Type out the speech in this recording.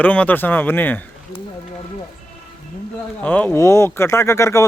ಕರು ಮಾತಾಡ್ಸೋಣ ಬನ್ನಿ. ಓ ಕಟಾಕ ಕರ್ಕ.